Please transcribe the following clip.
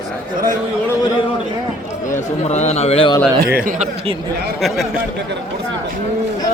ಏ ಸುಮ್ರ, ನಾವ್ ಎಳೆವಲ್ಲ.